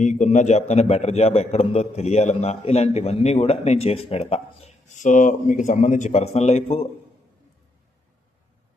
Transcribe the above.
మీకున్న జాబ్ కన్నా better job ఎక్కడుందో తెలియాలన్నా, ఇలాంటివన్నీ కూడా నేను చేసి పెడతా. సో మీకు సంబంధించి పర్సనల్ లైఫ్.